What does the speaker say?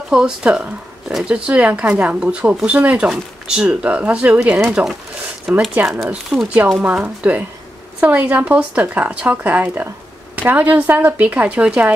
Poster，对，这质量看起来很不错，不是那种纸的，它是有一点那种怎么讲呢，塑胶吗？对，送了一张 poster 卡，超可爱的。然后就是三个皮卡丘加。